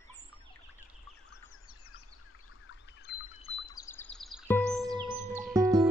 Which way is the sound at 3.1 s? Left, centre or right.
Left.